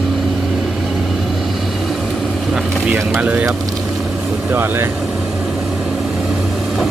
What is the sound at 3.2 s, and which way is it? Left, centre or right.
Speech, right.